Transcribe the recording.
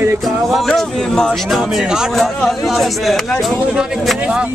Ոչ մի Մաշտոցի պուրակ են այստեղ։